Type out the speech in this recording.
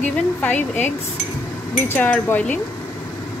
Given 5 eggs which are boiling.